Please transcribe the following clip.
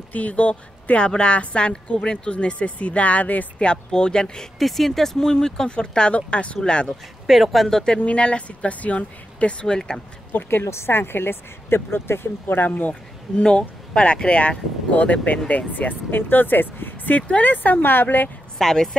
Contigo, te abrazan, cubren tus necesidades, te apoyan, te sientes muy, muy confortado a su lado. Pero cuando termina la situación, te sueltan, porque los ángeles te protegen por amor, no para crear codependencias. Entonces, si tú eres amable, sabes